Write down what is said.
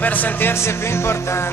Per sentirsi più importanti.